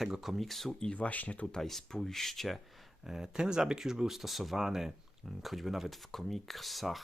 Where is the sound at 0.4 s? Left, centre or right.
Centre.